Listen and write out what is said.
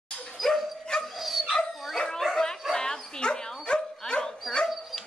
4-year-old black lab female, unaltered.